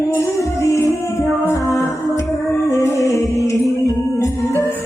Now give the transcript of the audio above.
ดีแค่ว่าไม่ดี